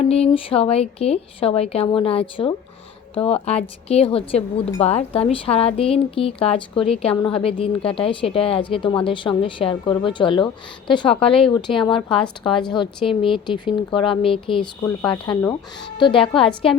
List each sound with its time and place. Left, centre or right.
0.0 s speech: left